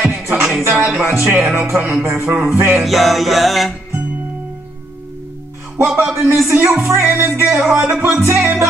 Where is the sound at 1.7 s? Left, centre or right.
Centre.